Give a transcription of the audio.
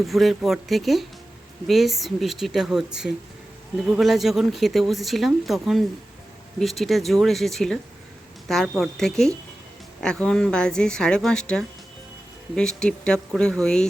দুপুরের পর থেকে বেশ বৃষ্টিটা হচ্ছে। দুপুরবেলা যখন খেতে বসেছিলাম তখন বৃষ্টিটা জোর এসেছিল, তারপর থেকেই এখন বাজে 5:30, বেশ টিপটাপ করে হয়েই।